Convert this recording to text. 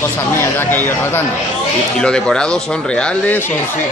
Cosas mías ya que he ido tratando. ¿Y los decorados son reales? Son... Sí.